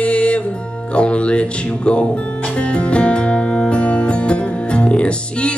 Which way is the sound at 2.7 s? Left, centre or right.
Left.